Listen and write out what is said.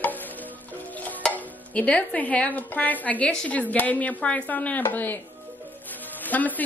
It doesn't have a price. I guess she just gave me a price on that, but I'm gonna see.